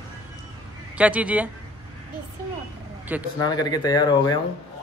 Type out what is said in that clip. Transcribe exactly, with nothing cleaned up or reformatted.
क्या चीज़ है? क्या स्नान करके तैयार हो गया हूँ।